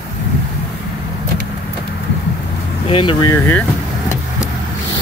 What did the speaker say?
In the rear here.